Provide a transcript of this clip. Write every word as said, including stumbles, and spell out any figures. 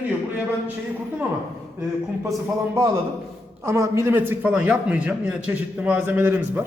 Buraya ben şeyi kurdum ama e, kumpası falan bağladım. Ama milimetrik falan yapmayacağım. Yine çeşitli malzemelerimiz var.